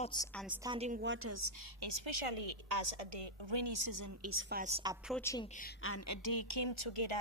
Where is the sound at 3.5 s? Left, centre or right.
Right.